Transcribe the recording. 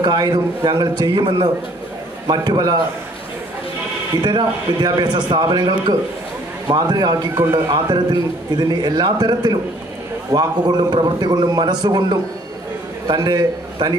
ആയതും ഞങ്ങൾ ചെയ്യുമെന്ന് മറ്റു പല ഇതര വിദ്യാഭ്യാസ സ്ഥാപനങ്ങൾക്ക് മാതൃകയാക്കിക്കൊണ്ട് ആ തരത്തിൽ ഇതിന് എല്ലാ തരത്തിലും വാക്കുകൊണ്ടും പ്രവൃത്തി കൊണ്ടും മനസ്സുകൊണ്ടും തന്റെ തനി.